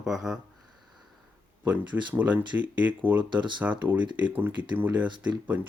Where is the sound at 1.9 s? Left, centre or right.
Centre.